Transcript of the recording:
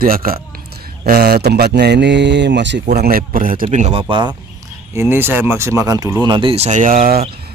Jadi agak tempatnya ini masih kurang lebar ya, tapi nggak apa-apa. Ini saya maksimalkan dulu, nanti saya